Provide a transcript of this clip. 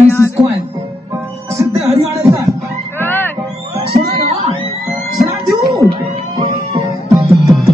सीधे हरियाणा से सुनेगा, सुना दूं।